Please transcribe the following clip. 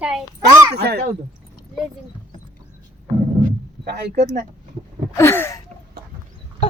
काय होतं शाळेत? काय ऐकत नाही.